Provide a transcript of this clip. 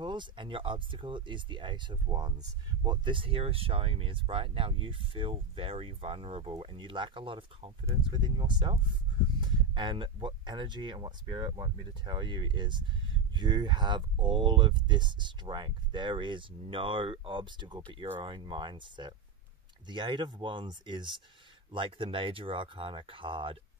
And your obstacle is the Eight of Wands. What this here is showing me is right now you feel very vulnerable and you lack a lot of confidence within yourself. And what energy and what spirit want me to tell you is you have all of this strength. There is no obstacle but your own mindset. The Eight of Wands is like the major arcana card.